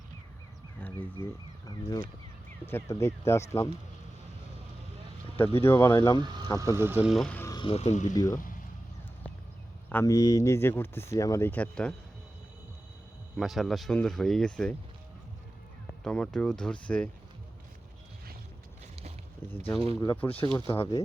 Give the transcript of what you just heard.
আর এই যে আমিও ক্ষেতটা দেখতে আসলাম, একটা ভিডিও বানাইলাম আপনাদের জন্য, নতুন ভিডিও আমি নিজে করতেছি। আমার এই ক্ষেতটা মাশাআল্লাহ সুন্দর হয়ে গেছে, টমেটো ধরছে। এই যে জঙ্গলগুলো পরিষ্কার করতে হবে।